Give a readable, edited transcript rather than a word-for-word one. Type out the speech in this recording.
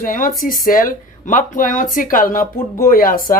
Yon ti sèl, m ap pran yon ti kal nan poud goya sa.